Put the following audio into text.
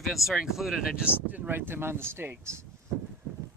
Events are included, I just didn't write them on the stakes.